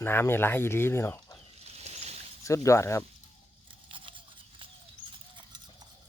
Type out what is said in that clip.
น้ำนี่หลายอีหลีพี่น้อง สุดยอดครับ